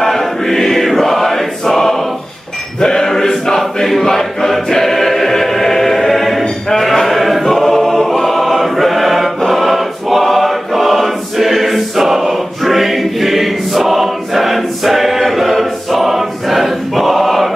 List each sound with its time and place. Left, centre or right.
0.0 s choir: centre
2.8 s a sound: left
3.5 s choir: centre